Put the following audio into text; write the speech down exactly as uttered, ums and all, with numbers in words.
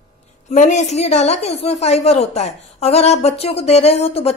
मैंने इसलिए डाला कि उसमें फाइबर होता है। अगर आप बच्चों को दे रहे हो तो।